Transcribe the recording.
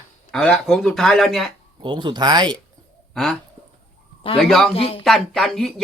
เอาละโค้งสุดท้ายแล้วเนี่ย โค้งสุดท้าย ฮะ ตา ระยองฮิจันจันฮิ